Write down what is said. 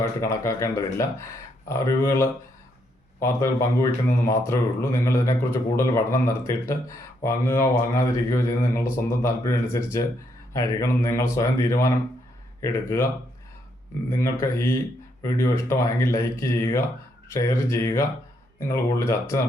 ആയിട്ട് കണക്കാക്കേണ്ടതില്ല. അറിവുകൾ, വാർത്തകൾ പങ്കുവയ്ക്കുന്നതെന്ന് മാത്രമേ ഉള്ളൂ. നിങ്ങളിതിനെക്കുറിച്ച് കൂടുതൽ പഠനം നടത്തിയിട്ട് വാങ്ങുക വാങ്ങാതിരിക്കുകയോ ചെയ്യുന്നത് നിങ്ങളുടെ സ്വന്തം താല്പര്യം അനുസരിച്ച് ആയിരിക്കണം. നിങ്ങൾ സ്വയം തീരുമാനം എടുക്കുക. നിങ്ങൾക്ക് ഈ വീഡിയോ ഇഷ്ടമായെങ്കിൽ ലൈക്ക് ചെയ്യുക, ഷെയർ ചെയ്യുക. നിങ്ങൾ കൂടുതൽ ചർച്ച.